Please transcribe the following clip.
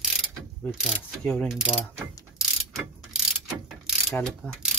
which are securing the caliper.